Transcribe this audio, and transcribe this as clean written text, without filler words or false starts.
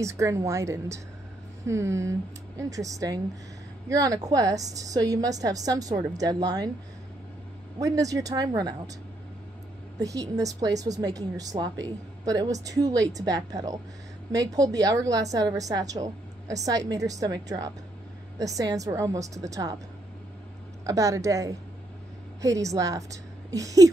His grin widened. Interesting. You're on a quest, so you must have some sort of deadline. When does your time run out? The heat in this place was making her sloppy, but it was too late to backpedal. Meg pulled the hourglass out of her satchel. A sight made her stomach drop. The sands were almost to the top. About a day. Hades laughed.